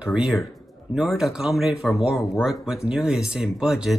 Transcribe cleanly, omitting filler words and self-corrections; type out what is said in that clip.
Per year. In order to accommodate for more work with nearly the same budget,